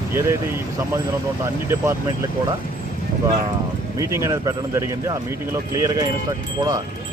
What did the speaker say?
ఏదైతే ఈ సంబంధించినటువంటి అన్ని డిపార్ట్మెంట్లకు కూడా ఒక మీటింగ్ అనేది పెట్టడం జరిగింది. ఆ మీటింగ్లో క్లియర్గా ఇన్స్ట్రక్షన్స్ కూడా.